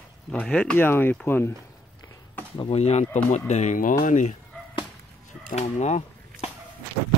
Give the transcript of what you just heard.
Lorz hetv yangh ih puonh, lorz mbuo nyaanh domh muotc ndaengc mov ninh. Dorm lorz.